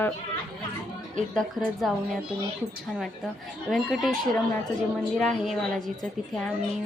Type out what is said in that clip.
एकदा खरंच जाऊन या तुम्ही, खूप छान वाटतं. व्यंकटेश रमणाचं जे मंदिर आहे बालाजीचं, तिथे आम्ही.